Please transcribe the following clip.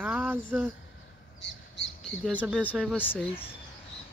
Casa. Que Deus abençoe vocês.